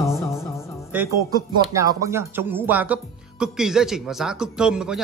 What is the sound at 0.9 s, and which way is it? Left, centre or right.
Speech, centre.